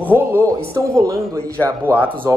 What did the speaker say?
Estão rolando aí já boatos,